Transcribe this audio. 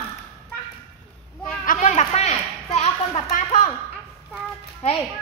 អរគុណប៉ាប៉ាតែអរគុណប៉ាប៉ាផងហេ។